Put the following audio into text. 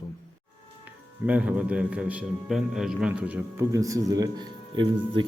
Merhaba değerli kardeşlerim, ben Ercüment Hoca. Bugün sizlere evinizdeki